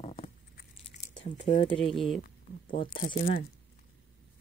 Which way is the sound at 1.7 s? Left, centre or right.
Centre.